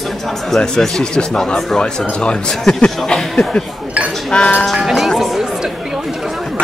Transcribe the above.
Bless her, she's just not that bright sometimes. And he's always stuck behind the camera.